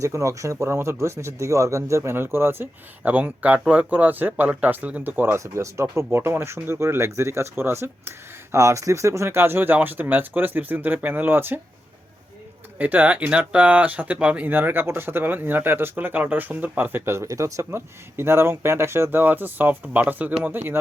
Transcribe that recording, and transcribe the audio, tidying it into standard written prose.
যে কোনো অকেশনে পরার মতো ড্রেস। নিচের দিকে অর্গানজার প্যানেল করা আছে এবং কাটওয়ার্ক করা আছে, পার্লের টার্সেল কিন্তু করা আছে। বিয়াস top to bottom অনেক সুন্দর করে লাক্সারি কাজ করা আছে। আর স্লিভসের পোর্শনে কাজ হবে জামার সাথে ম্যাচ করে, স্লিভসে কিন্তু প্যানেলও আছে। এটা ইনারটা সাথে পাবেন, ইনারের কাপড়টার সাথে পাবেন। ইনারটা অ্যাটাচ করলে কালারটা সুন্দর পারফেক্ট আসবে। এটা হচ্ছে আপনার ইনার এবং প্যান্ট একসাথে দেওয়া আছে, সফট বাটার সিল্কের মধ্যে। ইনার।